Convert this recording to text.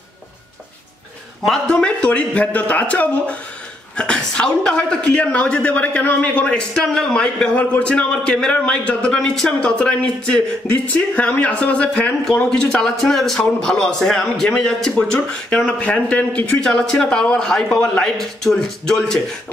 মাধ্যমে তড়িৎ ভেদ্যতা। আচ্ছা বাবু, সাউন্ডটা হয়তো ক্লিয়ার নাও যেতে পারে, কেন আমি কোনো এক্সটার্নাল মাইক ব্যবহার করছি না, আমার ক্যামেরার মাইক যতটা নিচ্ছে আমি ততটাই দিচ্ছি। হ্যাঁ, আমি আশেপাশে ফ্যান কোনো কিছু চালাচ্ছি না যাতে সাউন্ড ভালো আসে। হ্যাঁ, আমি ঘেমে যাচ্ছি প্রচুর, কেননা ফ্যান ট্যান কিছুই চালাচ্ছি না, তারও আর high power light জ্বলছে।